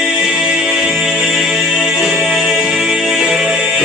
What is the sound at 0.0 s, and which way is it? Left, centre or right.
Music, centre.